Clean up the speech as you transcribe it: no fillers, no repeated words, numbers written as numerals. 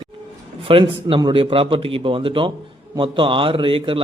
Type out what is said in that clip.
Friends, நம்மளுடைய ப்ராப்பர்ட்டிக்கு இப்போ வந்துட்டோம். மொத்தம் 6.5 ஏக்கரில்.